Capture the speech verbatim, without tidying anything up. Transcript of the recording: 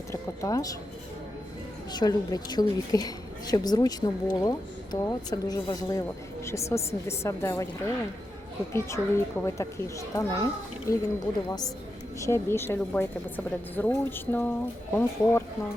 Трикотаж, що люблять чоловіки, щоб зручно було, то це дуже важливо. шістсот сімдесят дев'ять гривень. Купіть чоловікові такі штани, і він буде вас ще більше любити, бо це буде зручно, комфортно.